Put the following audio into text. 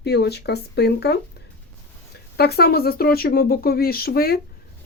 Пілочка, спинка. Так само застрочуємо бокові шви.